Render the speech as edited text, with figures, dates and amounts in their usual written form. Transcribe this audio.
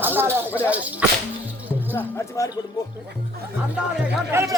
அடிச்சு வாரி போட்டு போ. அந்த ஆளே.